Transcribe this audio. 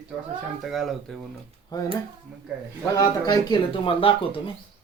तो असं शांत घालवतोय म्हणून. होय ना? मग काय. बघा आता काय केलं, तुम्हाला दाखवतो मी.